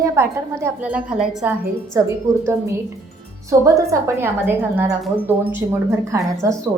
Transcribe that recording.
या बॅटरमध्ये आपल्याला घालायचं आहे चवीपुरतं मीठ. सोबतच आपण यामध्ये घालणार आहोत 2 चिमूटभर खाण्याचा सोडा.